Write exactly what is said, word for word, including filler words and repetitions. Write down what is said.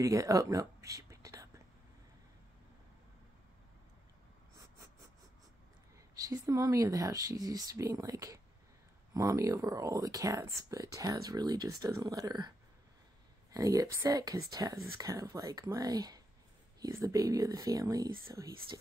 To get, oh no, she picked it up. She's the mommy of the house. She's used to being like mommy over all the cats, but Taz really just doesn't let her. And I get upset because Taz is kind of like my, he's the baby of the family, so he sticks.